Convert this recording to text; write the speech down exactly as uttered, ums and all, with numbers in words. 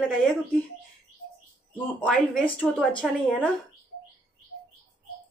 लगाइए, क्योंकि oil waste हो तो अच्छा नहीं है ना।